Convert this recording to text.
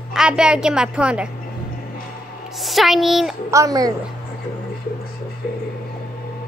I better get my partner. Shining armor. I can already feel myself fading.